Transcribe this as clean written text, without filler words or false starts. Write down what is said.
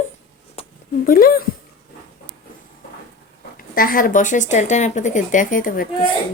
Blue. তাহার বসার স্টাইলটা আমি আপনাদেরকে দেখাইতে পারতেছি।